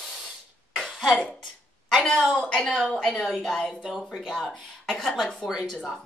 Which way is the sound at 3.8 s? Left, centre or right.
Centre.